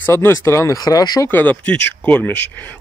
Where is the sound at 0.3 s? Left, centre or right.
Left.